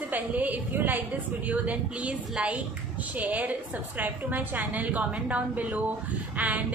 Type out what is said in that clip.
पहले if you like this video then please like, share, subscribe to my channel, comment down below and